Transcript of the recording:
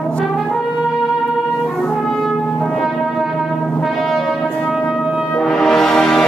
(no speech)